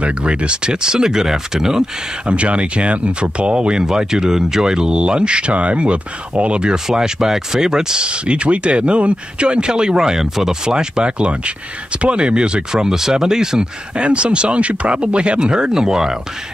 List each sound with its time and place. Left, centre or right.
0.0 s speech: right; by 1.9 s centre
2.2 s speech: right
3.8 s speech: right
6.6 s speech: right
8.1 s speech: right
11.1 s speech: right
13.9 s speech: right; by 16.2 s centre